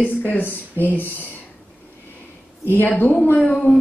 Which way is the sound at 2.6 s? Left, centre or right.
Left.